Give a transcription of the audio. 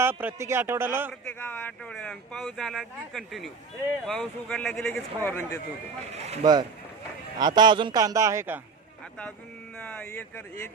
प्रत्येक आठवड्याला? प्रत्येक आठवड्याला. पाऊस झाला की कंटिन्यू, पाऊस उघडला की लगेच फवारणी देत होतो. बर, आता अजून कांदा आहे का? आता अजून एकर एक.